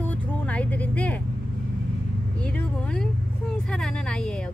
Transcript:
들어온 아이들인데 이름은 홍사라는 아이예요.